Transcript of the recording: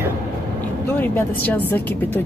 Иду, ребята, сейчас за кипяточком.